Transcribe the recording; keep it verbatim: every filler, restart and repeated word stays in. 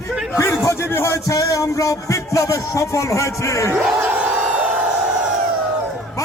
দীর্ঘজীবী হয়েছে, আমরা বিপ্লবে সফল হয়েছি।